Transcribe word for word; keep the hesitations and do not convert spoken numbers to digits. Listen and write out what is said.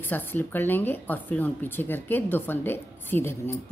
एक साथ स्लिप कर लेंगे और फिर उन पीछे करके दो फंदे सीधे बुनेंगे।